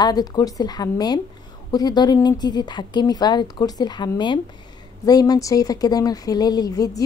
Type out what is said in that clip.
قاعدة كرسي الحمام، وتقدري ان انتي تتحكمي في قاعدة كرسي الحمام زي ما انت شايفة كده من خلال الفيديو.